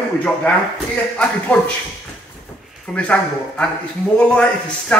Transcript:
We drop down here, I can punch from this angle, and it's more likely to stand.